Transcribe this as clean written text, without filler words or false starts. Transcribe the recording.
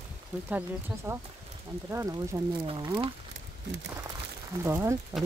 울타리를 쳐서 만들어 놓으셨네요. 한번.